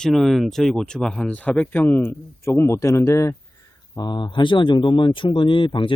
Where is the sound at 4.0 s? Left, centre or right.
Left.